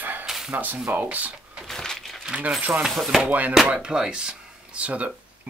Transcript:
Nuts and bolts. I'm going to try and put them away in the right place so that